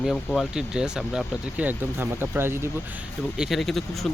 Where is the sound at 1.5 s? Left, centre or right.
Right.